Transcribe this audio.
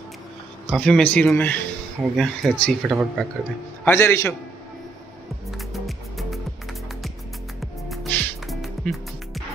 काफ़ी Messi room है, हो गया। Let's see, फटाफट पैक करते हैं। आजा ऋषभ।